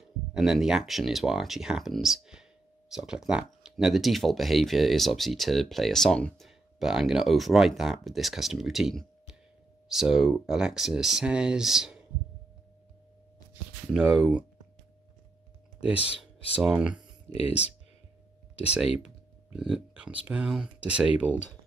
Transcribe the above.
And then the action is what actually happens. So I'll click that. Now the default behavior is obviously to play a song, but I'm going to override that with this custom routine. So Alexa says, no, this song is disabled, can't spell, disabled.